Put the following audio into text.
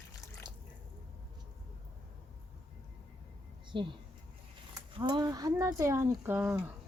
예. 아, 한낮에 하니까.